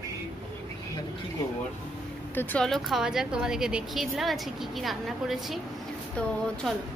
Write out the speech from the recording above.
কি করবো আর? তো চলো খাওয়া যাক, তোমাদেরকে দেখিয়ে দিলাম আজকে কী কী রান্না করেছি। তো চলো।